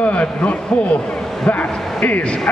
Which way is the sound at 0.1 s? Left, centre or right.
Left.